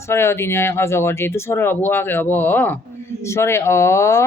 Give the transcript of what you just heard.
Sore o dine ojogor, jehetu sore o bo age obo. Sore o.